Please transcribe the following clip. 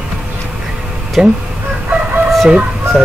អញ្ចឹង shift។